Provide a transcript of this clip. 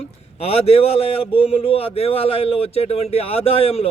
ఆ దేవాలయాల భూములు, ఆ దేవాలయాల్లో వచ్చేటువంటి ఆదాయంలో.